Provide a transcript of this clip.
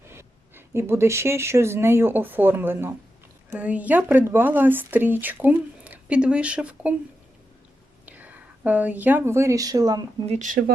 І буде ще щось з нею оформлено. Я придбала стрічку під вишивку. Я вирішила відшивати.